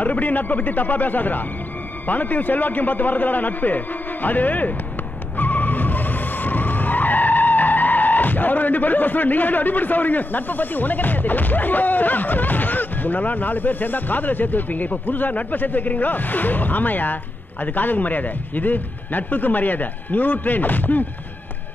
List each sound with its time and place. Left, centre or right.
0.0 s a man's voice: left
5.4 s skidding: left